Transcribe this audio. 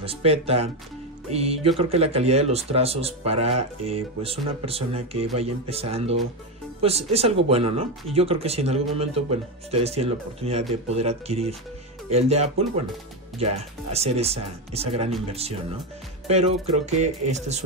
Respeta. Y yo creo que la calidad de los trazos para pues una persona que vaya empezando, pues es algo bueno, ¿no? Y yo creo que si en algún momento, bueno, ustedes tienen la oportunidad de poder adquirir el de Apple, bueno, ya hacer esa gran inversión, ¿no? Pero creo que esta es